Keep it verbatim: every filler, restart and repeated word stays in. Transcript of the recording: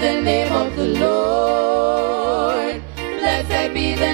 The name of the Lord. Blessed be the